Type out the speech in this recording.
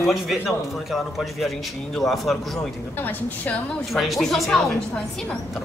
Pode ver, não, tô falando que ela não pode ver a gente indo lá falar com o João, entendeu? Não, a gente chama o João. Tipo, a gente tem que ir sem ela ver. O João tá onde? Tá lá em cima? Tá no